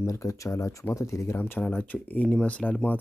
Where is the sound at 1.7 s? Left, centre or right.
Left.